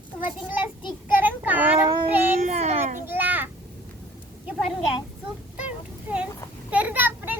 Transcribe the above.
பாத்தீங்களா ஸ்டிக்கரும் காரும் ஃப்ரெண்ட்ஸ். பாத்தீங்களா? இங்க பாருங்க, சூப்பர் ஃப்ரெண்ட்ஸ். தெரியுதா ஃப்ரெண்ட்ஸ்?